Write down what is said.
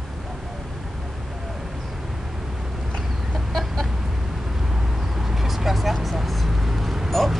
Crisscross applesauce. Oh.